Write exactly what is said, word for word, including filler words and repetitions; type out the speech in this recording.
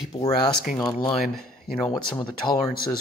People were asking online, you know, what some of the tolerances